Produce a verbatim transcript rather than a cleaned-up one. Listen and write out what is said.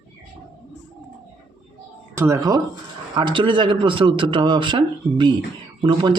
দেখো, আটচল্লিশ দাগের প্রশ্নের উত্তরটা হবে অপশান বি, উনপঞ্চাশ।